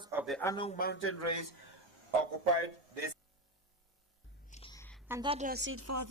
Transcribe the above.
Of the Anong Mountain Range occupied this. And that does it for